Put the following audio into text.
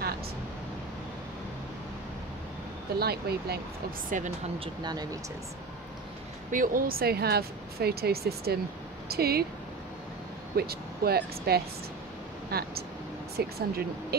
At the light wavelength of 700 nanometers. We also have photosystem 2, which works best at 680